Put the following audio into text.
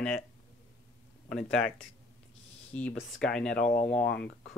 When in fact he was Skynet all along,